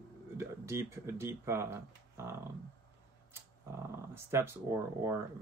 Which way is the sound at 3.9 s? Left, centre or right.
Centre.